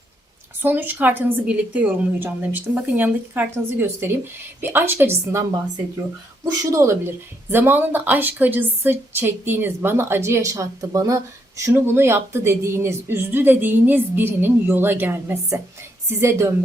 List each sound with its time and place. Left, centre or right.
0.6 s a woman's voice: right
7.5 s a woman's voice: right
10.5 s a woman's voice: right